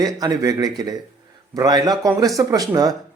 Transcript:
आणि वेगळे केले. राहिला काँग्रेसचा प्रश्न.